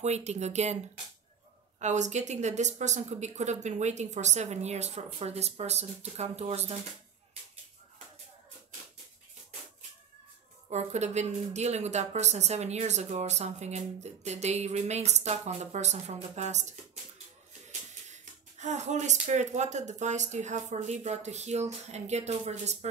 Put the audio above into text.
Waiting again. I was getting that this person could have been waiting for 7 years for this person to come towards them. Or could have been dealing with that person 7 years ago or something, and they remain stuck on the person from the past. Holy Spirit, what advice do you have for Libra to heal and get over this person?